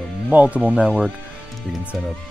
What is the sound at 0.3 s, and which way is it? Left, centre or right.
Speech, right.